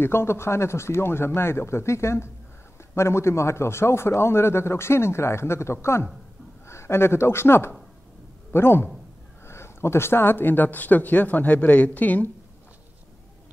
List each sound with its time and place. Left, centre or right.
0.0 s a man's voice: left